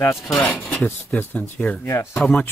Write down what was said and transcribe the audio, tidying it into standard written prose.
That's correct. This distance here. Yes. How much